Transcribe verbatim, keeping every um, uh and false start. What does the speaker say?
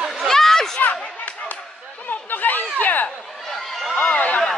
Juist! Kom op, nog eentje. Oh, jammer.